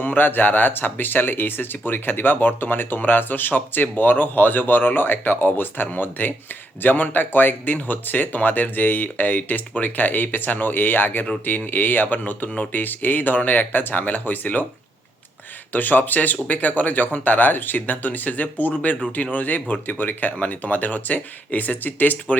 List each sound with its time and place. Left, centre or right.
0.0 s speech: left
15.7 s speech: left